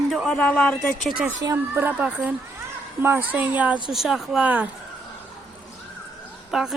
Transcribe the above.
İndi oraları da keçəsiyəm. Bura baxın. Maşın yazı uşaqlar. Baxın.